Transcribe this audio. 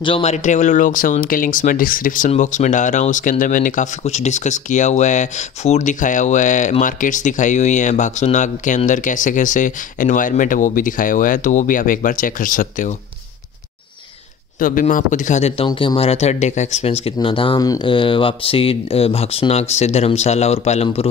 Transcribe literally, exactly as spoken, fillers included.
जो हमारे travel vlogs हैं उनके लिंक्स मैं डिस्क्रिप्शन बॉक्स में डाल रहा हूँ। उसके अंदर मैंने काफ़ी कुछ डिस्कस किया हुआ है, फूड दिखाया हुआ है, मार्केट्स दिखाई हुई हैं, भागसूनाग के अंदर कैसे कैसे एनवायरनमेंट है वो भी दिखाया हुआ है, तो वो भी आप एक बार चेक कर सकते हो। तो अभी मैं आपको दिखा देता हूँ कि हमारा थर्ड डे का एक्सपेंस कितना था। हम वापसी भागसूनाग से धर्मशाला और पालमपुर।